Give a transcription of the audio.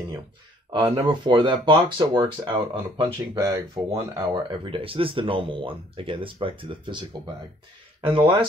Number 4, that boxer works out on a punching bag for 1 hour every day. So this is the normal one. Again, this is back to the physical bag. And the last